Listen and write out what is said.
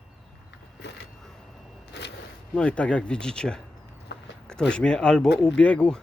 No i tak jak widzicie, ktoś mnie albo ubiegł,